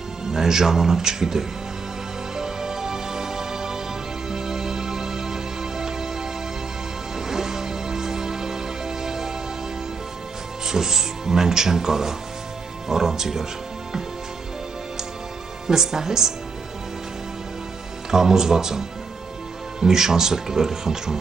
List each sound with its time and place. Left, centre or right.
0.2 s speech: centre
2.3 s music: centre
7.2 s music: centre
10.7 s speech: centre
15.6 s speech: centre
18.1 s speech: centre